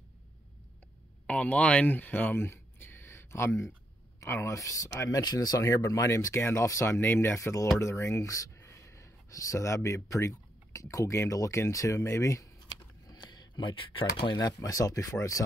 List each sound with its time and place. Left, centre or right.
1.2 s speech: centre; by 5.2 s left
5.2 s speech: left
7.0 s speech: left
13.1 s a sound: left
14.3 s speech: left